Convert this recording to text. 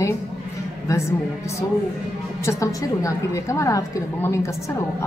Vezmu, to jsou, občas tam přijdou nějaký dvě kamarádky nebo maminka s dcerou.